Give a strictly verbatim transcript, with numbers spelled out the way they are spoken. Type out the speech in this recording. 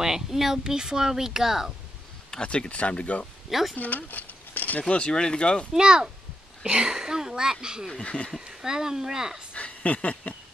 No, before we go. I think it's time to go. No, it's not. Nicholas, you ready to go? No. Don't let him. Let him rest.